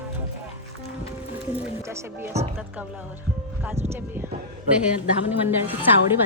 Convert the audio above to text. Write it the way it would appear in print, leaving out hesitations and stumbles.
अशा बिया सुकतात कौलावर, काजूच्या बिया. हे धामणी मंडळाची चावडी.